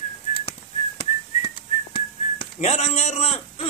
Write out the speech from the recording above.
Ngara ngara.